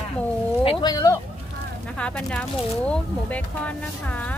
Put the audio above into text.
หมู ใส่ถ้วยนะลูก นะคะบรรดาหมูหมูเบคอนนะคะ